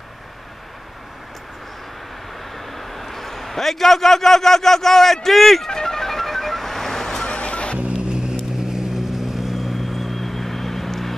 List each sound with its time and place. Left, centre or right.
2.5 s a man's voice: centre
5.7 s vehicle: centre
7.2 s music: left
7.9 s vehicle: right; by 9.8 s centre
9.8 s vehicle: centre